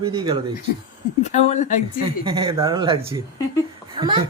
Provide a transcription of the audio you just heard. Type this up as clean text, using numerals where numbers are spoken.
বেরিয়ে গেল দেখছি। কেমন লাগছে? দারুণ লাগছে।